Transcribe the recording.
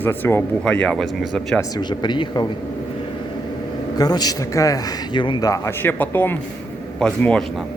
За цього бугая возьму. Запчасти вже приїхали. Короче, такая ерунда. А ще потом, возможно,